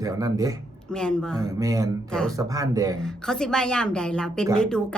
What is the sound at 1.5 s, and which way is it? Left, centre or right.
A man's voice, centre.